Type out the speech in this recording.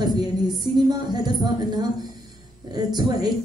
يعني السينما هدفها أنها توعي.